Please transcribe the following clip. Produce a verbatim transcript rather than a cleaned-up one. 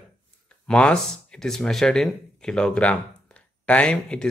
Mass, it is measured in kilogram. Time, it is